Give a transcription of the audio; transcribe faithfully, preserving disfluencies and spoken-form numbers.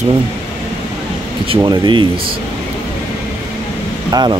Get you one of these. I don't